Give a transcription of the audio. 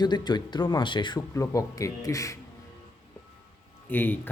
যদি চৈত্র মাসে শুক্লপক্ষে এই।